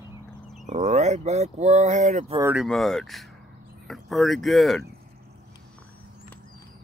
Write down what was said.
Right back where I had it pretty much. That's pretty good.